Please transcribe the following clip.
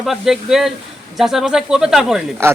দেখবে, যাচাই বাছাই করবে, তারপরে নেবে।